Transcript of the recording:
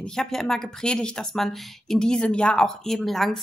Ich habe ja immer gepredigt, dass man in diesem Jahr auch eben langsam